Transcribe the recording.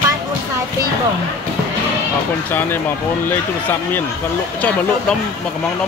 8442បង។ អរគុណច្រើននេះបងប្អូនលេខទូរស័ព្ទមានគាត់លក់ចុះបើលក់ដុំមកកំងដុំ។